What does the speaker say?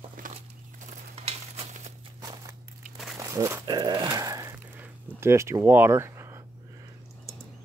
Test your water.